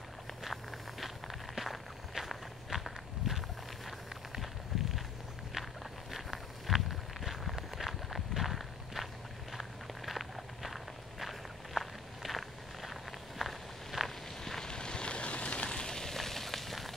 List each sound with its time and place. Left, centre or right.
0.4 s walk: centre
4.4 s a sound: centre
6.1 s walk: centre
14.4 s vehicle: centre
14.7 s vehicle: left
16.0 s fire: centre